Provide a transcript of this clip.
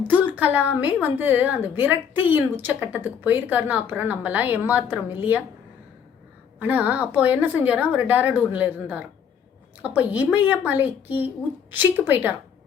அப்துல் கலாமே வந்து அந்த விரக்தியின் உச்சக்கட்டத்துக்கு போயிருக்காருன்னா அப்புறம் நம்மலாம் ஏமாத்திரம் இல்லையா? ஆனால் அப்போ என்ன செஞ்சாரா, அவர் டேராடூனில் இருந்தாராம். அப்போ இமயமலைக்கு உச்சிக்கு போயிட்டாராம்.